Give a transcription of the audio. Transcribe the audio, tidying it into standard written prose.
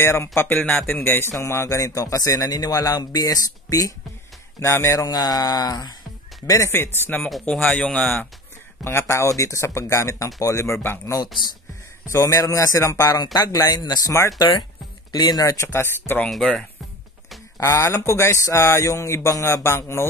Perang papel natin guys ng mga ganito kasi naniniwala ang BSP na merong benefits na makukuha yung mga tao dito sa paggamit ng polymer banknotes. So meron nga silang parang tagline na smarter, cleaner, tsaka stronger. Alam ko guys, yung ibang banknotes